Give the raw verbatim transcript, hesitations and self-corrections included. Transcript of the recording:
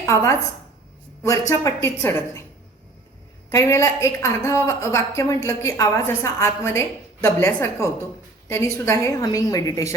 आवाज वरच्या पट्टीत चढत नाही. काही वेळेला एक अर्धा वाक्य म्हटलं की आवाज असा आतमध्ये दबल्यासारखा होतो. त्यांनी सुद्धा हे हमिंग मेडिटेशन.